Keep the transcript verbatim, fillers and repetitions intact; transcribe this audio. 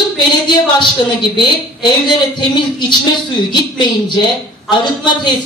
Belediye başkanı gibi evlere temiz içme suyu gitmeyince arıtma tesisi